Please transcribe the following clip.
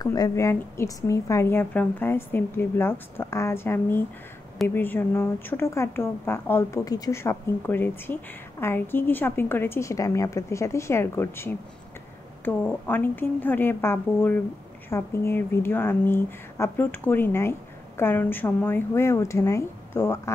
Everyone, it's me Faria from Fire Simply Vlogs. তো আজ আমি বেবির জন্য ছোটোখাটো বা অল্প কিছু শপিং করেছি, আর কি কি শপিং করেছি সেটা আমি আপনাদের সাথে শেয়ার করছি। তো অনেক দিন ধরে বাবুর শপিংয়ের ভিডিও আমি আপলোড করি নাই, কারণ সময় হয়ে ওঠে নাই। তো।